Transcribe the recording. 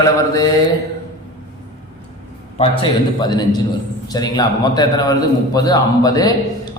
வருது? பச்சை வந்து 15ன்னு வருது. சரிங்களா? அப்போ மொத்தம் எத்தனை வருது? 30, 50,